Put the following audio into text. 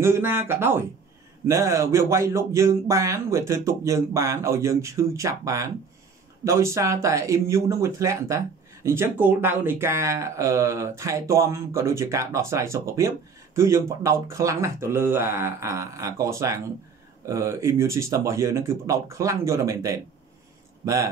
ងឺណាក៏ដោយណា វាវាយលុកយើងបាន វាធ្វើទុកយើងបាន ឲ្យយើងឈឺចាប់បាន ដោយសារតែ immune នឹងវាធ្លាក់តា។ អញ្ចឹងគោលដៅនៃការថែទាំក៏ដូចជាការដោះស្រាយសុខភាព គឺយើងផ្ដោតខ្លាំងណាស់ទៅលើអាកសាង immune system របស់យើងហ្នឹង គឺផ្ដោតខ្លាំងយកតែមែនទែន បាទ។